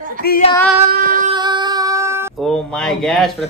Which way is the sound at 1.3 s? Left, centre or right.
Centre.